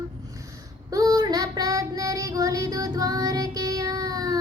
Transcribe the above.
ಪೂರ್ಣ ಪ್ರಜ್ಞರಿಗೊಲಿದು ದ್ವಾರಕೆಯ.